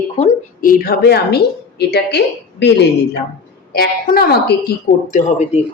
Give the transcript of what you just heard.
দেখুন, এইভাবে আমি এটাকে বেলে নিলাম। এখন আমাকে কি করতে হবে দেখুন।